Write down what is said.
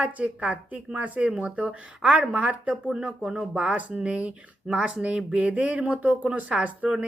আছে কার্তিক মাসের মতো আর মাহাত্ম্যপূর্ণ কোনো মাস নেই, বেদের মতো কোনো শাস্ত্র নেই।